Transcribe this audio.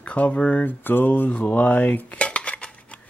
Cover goes like.